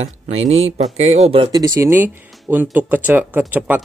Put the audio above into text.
Nah, ini pakai, oh berarti di sini untuk kecepatan.